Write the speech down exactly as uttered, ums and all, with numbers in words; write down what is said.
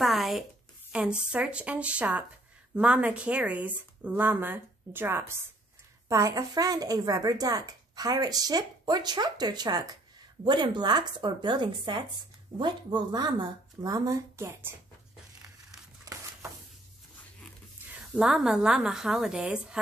Buy and search and shop. Mama carries, Llama drops. Buy a friend a rubber duck, pirate ship or tractor truck, wooden blocks or building sets. What will Llama Llama get? Llama Llama Holidays.